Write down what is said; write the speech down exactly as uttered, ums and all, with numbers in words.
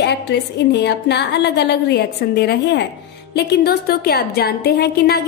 Actress इन्हें अपना अलग अलग रिएक्शन दे रहे हैं। लेकिन दोस्तों, क्या आप जानते हैं कि नागिन।